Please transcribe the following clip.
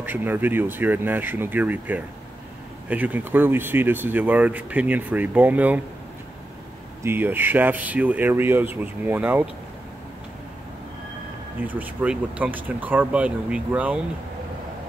Watching our videos here at National Gear Repair. As you can clearly see, this is a large pinion for a ball mill. The shaft seal areas was worn out. These were sprayed with tungsten carbide and reground.